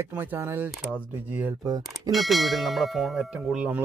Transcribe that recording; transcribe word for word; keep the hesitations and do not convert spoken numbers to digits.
To my channel Shaz Digi Help. ഇന്നത്തെ വീഡിയോയിൽ നമ്മുടെ ഫോൺ ഏറ്റവും കൂടുതൽ നമ്മൾ